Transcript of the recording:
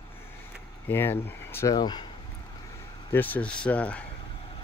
And so this is